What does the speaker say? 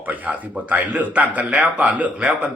ประชาธิปไตยเลือกตั้งกันแล้วก็เลือกแล้วกัน